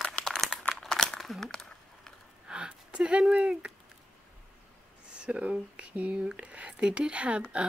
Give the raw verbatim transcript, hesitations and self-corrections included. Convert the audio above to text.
Oh. It's a Henwig! So cute. They did have